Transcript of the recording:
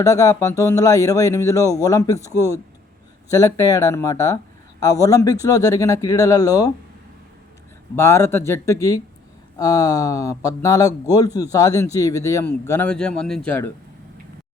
మొదటగా 1928లో ఒలింపిక్స్కు సెలెక్ట్ అయ్యాడనమాట. ఆ ఒలింపిక్స్లో జరిగిన క్రీడలలో భారత జట్టుకి 14 గోల్స్ సాధించి ఘన విజయం అందించాడు.